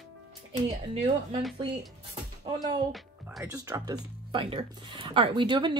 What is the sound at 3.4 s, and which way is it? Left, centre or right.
Speech, centre.